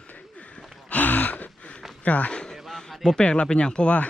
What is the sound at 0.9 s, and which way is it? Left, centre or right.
Gasp, left.